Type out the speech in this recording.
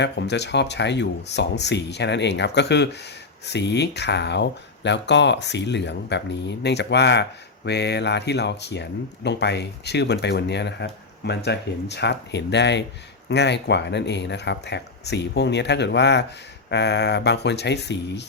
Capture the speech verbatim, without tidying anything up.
ผมจะชอบใช้อยู่ สอง สีแค่นั้นเองครับ ก็คือสีขาวแล้วก็สีเหลืองแบบนี้ เนื่องจากว่าเวลาที่เราเขียนลงไปชื่อบนไปวันนี้นะฮะมันจะเห็นชัดเห็นได้ง่ายกว่านั่นเองนะครับ แท็กสีพวกนี้ถ้าเกิดว่า บางคนใช้สี